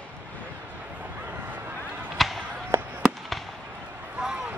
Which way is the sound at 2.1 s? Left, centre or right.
Centre.